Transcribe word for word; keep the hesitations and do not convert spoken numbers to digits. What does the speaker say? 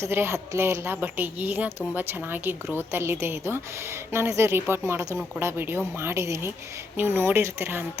ಹತ್ತಲೇ ಇಲ್ಲ, ಬಟ್ ಈಗ ತುಂಬ ಚೆನ್ನಾಗಿ ಗ್ರೋತಲ್ಲಿದೆ ಇದು. ನಾನಿದು ರಿಪೋರ್ಟ್ ಮಾಡೋದನ್ನು ಕೂಡ ವಿಡಿಯೋ ಮಾಡಿದ್ದೀನಿ, ನೀವು ನೋಡಿರ್ತೀರ ಅಂತ.